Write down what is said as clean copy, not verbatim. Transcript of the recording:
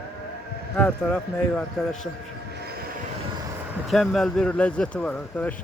Her taraf meyve arkadaşlar. Mükemmel bir lezzeti var arkadaşlar.